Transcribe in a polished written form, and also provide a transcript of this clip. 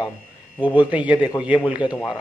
वो बोलते हैं ये देखो ये मुल्क है तुम्हारा।